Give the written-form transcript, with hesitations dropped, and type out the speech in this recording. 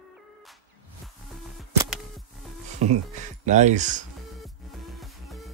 Nice.